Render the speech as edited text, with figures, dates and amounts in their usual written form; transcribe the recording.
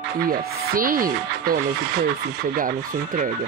E assim, Thomas e Percy entregaram sua entrega.